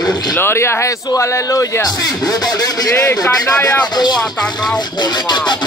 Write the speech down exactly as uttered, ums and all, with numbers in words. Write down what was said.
Gloria a Jesús, aleluya.